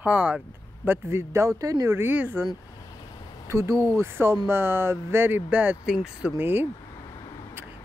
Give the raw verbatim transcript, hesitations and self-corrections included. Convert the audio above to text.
Hard, but without any reason to do some uh, very bad things to me.